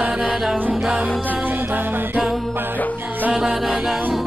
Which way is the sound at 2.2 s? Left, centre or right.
Centre.